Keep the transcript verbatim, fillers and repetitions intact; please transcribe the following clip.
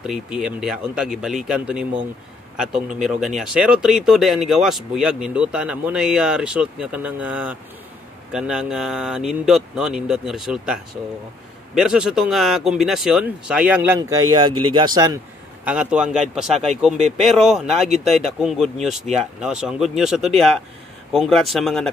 three P M diha. Unta gibalikan to nimong atong numero ganiya zero three two day ang nigawas, buyag nindota na mo nay uh, result nga kanang uh, kanang uh, nindot, no, nindot nga resulta. So versus atong uh, kombinasyon, sayang lang kay uh, giligasan ang atuang guide pasakay kombe, pero naa gyud tay dakong good news diha, no. So ang good news ato diha, congrats sa mga